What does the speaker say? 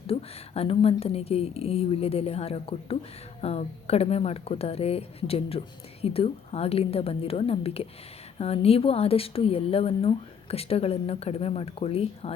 ಹನುಮಂತನಿಗೆ ಈ ವೀಳ್ಯದೆಲೆ ಹಾರ ಕೊಟ್ಟು ಕಡಿಮೆ ಮಾಡ್ಕೋತಾರೆ ಜನರು. ಇದು ಆಗ್ಲಿಂದ ಬಂದಿರೋ ನಂಬಿಕೆ. ನೀವು ಆದಷ್ಟು ಎಲ್ಲವನ್ನು ಕಷ್ಟಗಳನ್ನು ಕಡಿಮೆ ಮಾಡ್ಕೊಳ್ಳಿ.